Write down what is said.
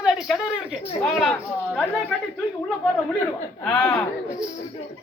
அடி கிணறு இருக்கு. போகலாம். கல்லை கட்டி தூக்கி உள்ள போடுற முழிடுவான். ஆ.